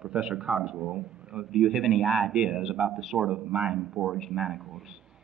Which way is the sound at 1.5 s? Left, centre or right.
Centre.